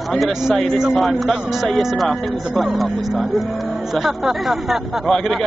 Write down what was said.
I'm going to say this time, don't say yes or no, I think it was a black card this time. So, right, I'm going to go.